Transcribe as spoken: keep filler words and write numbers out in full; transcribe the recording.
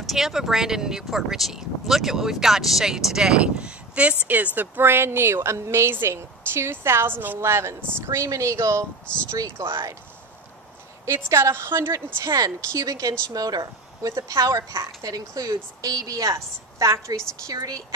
Tampa, Brandon, and New Port Richey. Look at what we've got to show you today. This is the brand new, amazing two thousand eleven Screamin' Eagle Street Glide. It's got a hundred and ten cubic inch motor with a power pack that includes A B S, factory security,